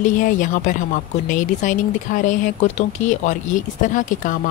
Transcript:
है। यहाँ पर हम आपको नई डिज़ाइनिंग दिखा रहे हैं कुर्तों की और ये इस तरह के काम।